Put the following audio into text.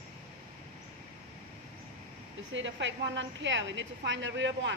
You see the fake one don't care. We need to find the real one.